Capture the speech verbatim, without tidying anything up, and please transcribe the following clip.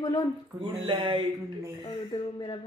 बोलो। Good night. Good night. और उधर वो मेरा।